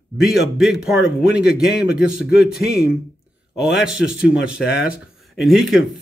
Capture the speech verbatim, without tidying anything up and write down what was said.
be a big part of winning a game against a good team, oh, that's just too much to ask. And he can